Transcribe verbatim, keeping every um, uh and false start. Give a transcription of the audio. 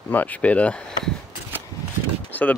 Much better. So the